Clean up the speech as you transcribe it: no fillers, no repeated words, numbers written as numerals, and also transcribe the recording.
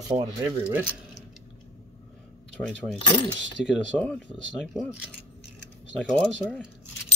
Find them everywhere. 2022, stick it aside for the snake bite. Snake eyes, sorry.